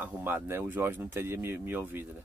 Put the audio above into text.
Arrumado, né? O Jorge não teria me ouvido, né?